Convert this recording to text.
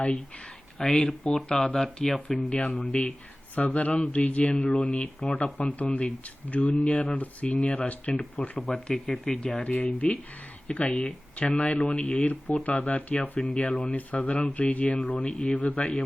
Airport authority of India నుండి southern రీజియన్లోని 119 junior and senior assistant పోస్టుల భర్తీకి అయితే జారీ అయింది. ఇక చెన్నైలోని airport authority of ఇండియాలోని సదరన్ రీజియన్లోని వివిధ.